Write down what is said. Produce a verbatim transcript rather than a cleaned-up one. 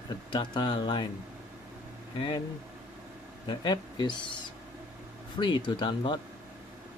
A data line, and the app is free to download.